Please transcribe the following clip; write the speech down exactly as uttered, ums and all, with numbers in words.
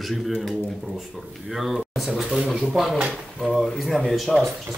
Življenja u ovom prostoru. Ja Se gospodinu županu, iznimna mi je čast što